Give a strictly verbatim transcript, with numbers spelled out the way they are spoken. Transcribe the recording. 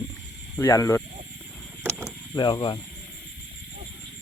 เรียนรถ เลยเอาก่อน.